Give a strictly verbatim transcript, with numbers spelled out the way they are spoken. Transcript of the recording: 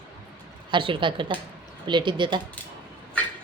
हर्षुल काय करता? प्लेटीत देता.